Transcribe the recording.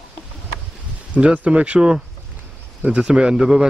Just to make sure, אני מדבר.